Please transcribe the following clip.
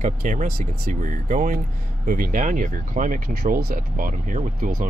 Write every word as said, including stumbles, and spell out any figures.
Up camera so you can see where you're going. Moving down, you have your climate controls at the bottom here with dual zone.